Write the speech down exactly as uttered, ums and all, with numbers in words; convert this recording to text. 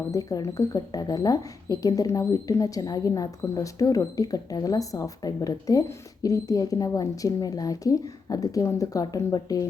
ಯಾವುದೇ ಕಾರಣಕ್ಕೂ ಕಟ್ಟಾಗಲ್ಲ. ಏಕೆಂದರೆ ನಾವು ಹಿಟ್ಟನ್ನು ಚೆನ್ನಾಗಿ ನಾದ್ಕೊಂಡಷ್ಟು ರೊಟ್ಟಿ ಕಟ್ಟಾಗಲ್ಲ, ಸಾಫ್ಟಾಗಿ ಬರುತ್ತೆ. ಈ ರೀತಿಯಾಗಿ ನಾವು ಹಂಚಿನ ಮೇಲೆ ಹಾಕಿ ಅದಕ್ಕೆ ಒಂದು ಕಾಟನ್ ಬಟ್ಟೆ.